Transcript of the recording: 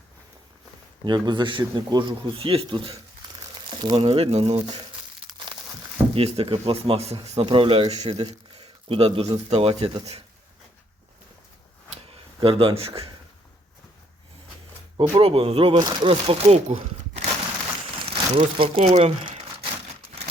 Якби защитный кожух ось є тут. Погано видно, но вот есть такая пластмасса с направляющей, куда должен вставать этот карданчик. Попробуем, зробимо розпаковку. Розпаковуємо.